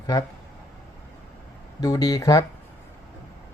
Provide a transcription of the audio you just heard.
ครับ ดูดีครับ